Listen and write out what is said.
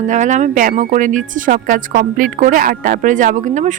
সন্ধ্যাবেলা আমি ব্যায়ামও করে নিচ্ছি, সব কাজ কমপ্লিট করে, আর তারপরে যাবো কিন্তু আমার।